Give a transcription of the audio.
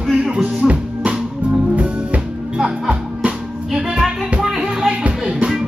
Believe it was true. You've been out there 20 here lately, baby.